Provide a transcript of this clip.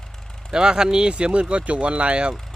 แต่ว่าคันนี้เสียมืดก็จบออนไลน์ครับ